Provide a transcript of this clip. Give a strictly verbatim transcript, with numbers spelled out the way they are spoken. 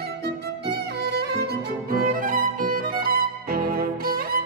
(no speech)